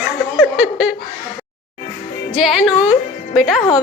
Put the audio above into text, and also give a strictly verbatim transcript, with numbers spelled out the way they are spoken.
જેનું બેટા. હવે.